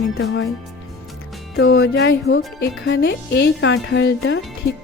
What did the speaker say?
নিতে হয়। তো যাই হোক, এখানে এই কাঁঠালটা ঠিক।